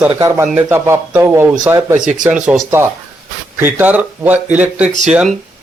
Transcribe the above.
सरकार मान्यताप्राप्त व्यवसाय प्रशिक्षण संस्था, फिटर व इलेक्ट्रिशियन.